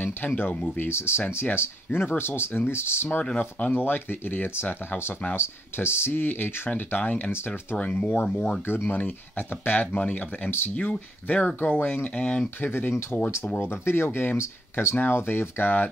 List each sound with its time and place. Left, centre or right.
0.0 s speech: left
0.7 s speech: left
3.3 s speech: left
3.8 s speech: left
8.6 s speech: left
8.9 s speech: left
12.5 s speech: left
13.1 s speech: left
13.6 s speech: left
15.0 s speech: left